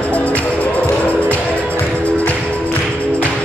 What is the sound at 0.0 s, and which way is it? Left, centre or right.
Music, left.